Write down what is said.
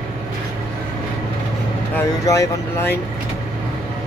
Now you drive on the line.